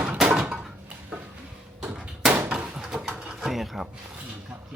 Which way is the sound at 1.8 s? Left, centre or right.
Centre.